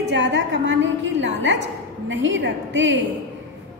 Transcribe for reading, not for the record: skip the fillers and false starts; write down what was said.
ज़्यादा कमाने की लालच नहीं रखते।